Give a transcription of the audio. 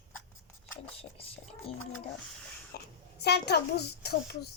Şöyle şöyle şöyle izleri olsun. Sen topuz topuz.